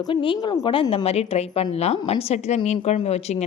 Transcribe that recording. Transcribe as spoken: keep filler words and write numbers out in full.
நீங்களும் கூட இந்த மாதிரி ட்ரை பண்ணலாம். மண் சட்டியில் மீன் குழம்பு வச்சிங்க.